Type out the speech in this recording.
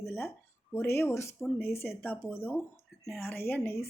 இதில் ஒரே ஒரு ஸ்பூன் நெய் சேர்த்தா போதும். நிறைய நெய்.